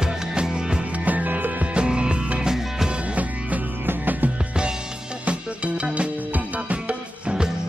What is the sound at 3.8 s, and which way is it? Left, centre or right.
Music, right.